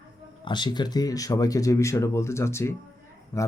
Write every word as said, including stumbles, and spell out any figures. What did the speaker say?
আর শিক্ষার্থী সবাইকে যে বিষয়টা বলতে চাচ্ছি।